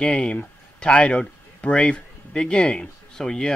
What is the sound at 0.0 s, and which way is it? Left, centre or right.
Speech, centre.